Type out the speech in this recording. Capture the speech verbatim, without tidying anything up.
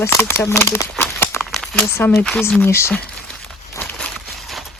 Це, мабуть, вже саме пізніше.